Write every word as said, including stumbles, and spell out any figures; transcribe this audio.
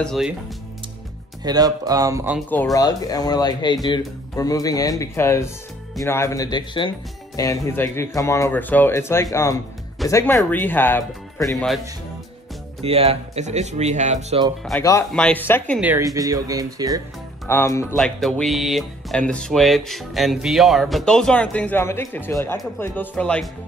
Leslie hit up um, Uncle Rug, and we're like, hey dude, we're moving in because, you know, I have an addiction. And he's like, dude, come on over. So it's like, um, it's like my rehab pretty much. Yeah, it's, it's rehab. So I got my secondary video games here, um, like the Wii and the Switch and V R, but those aren't things that I'm addicted to. Like I could play those for like